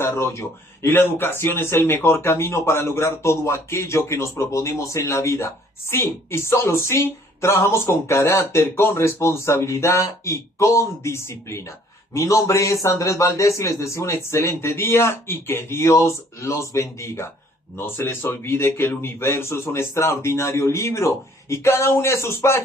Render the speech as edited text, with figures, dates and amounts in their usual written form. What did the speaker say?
Desarrollo. Y la educación es el mejor camino para lograr todo aquello que nos proponemos en la vida. Sí, y solo sí, trabajamos con carácter, con responsabilidad y con disciplina. Mi nombre es Andrés Valdés y les deseo un excelente día y que Dios los bendiga. No se les olvide que el universo es un extraordinario libro y cada una de sus páginas.